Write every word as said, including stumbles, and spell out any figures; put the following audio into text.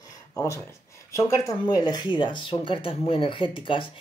Vamos a ver. Son cartas muy elegidas, son cartas muy energéticas.